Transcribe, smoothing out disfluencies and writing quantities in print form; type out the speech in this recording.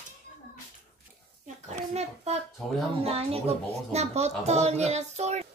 나 카라멜 팝콘 저번에 한번 아니고 저번에 먹어서 나 없나? 아, 버터니랑 솔.